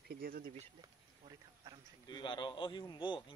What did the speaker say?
ভিডিঅ'টো দিবিচোন দে, পৰি থাক আৰামছে। 2 12। অ, সি শুনব।